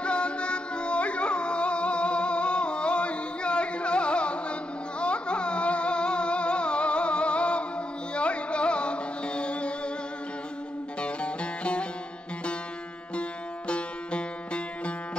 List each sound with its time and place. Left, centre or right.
0.0 s music: left
11.0 s music: left
13.7 s music: left